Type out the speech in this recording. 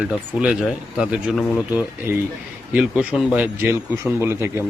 ফুলে যায়, তাদের জন্য মূলত এই হিল কুশন বা জেল কুশন বলে থাকি আমরা।